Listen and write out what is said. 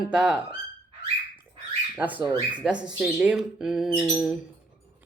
Da nasıl size söyleyeyim.